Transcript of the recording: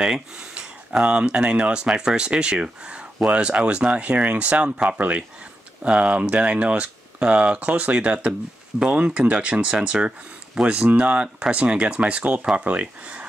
And I noticed my first issue was I was not hearing sound properly. Then I noticed closely that the bone conduction sensor was not pressing against my skull properly.